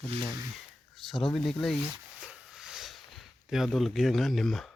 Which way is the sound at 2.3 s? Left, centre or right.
Centre.